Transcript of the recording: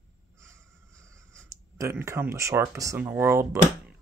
Didn't come the sharpest in the world, but